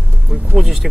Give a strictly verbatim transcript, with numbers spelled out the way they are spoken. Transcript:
これ工事して。